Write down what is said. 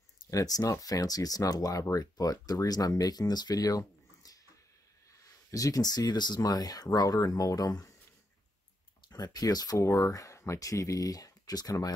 And it's not fancy, it's not elaborate, but the reason I'm making this video, as you can see, this is my router and modem, my PS4, my TV, just kind of my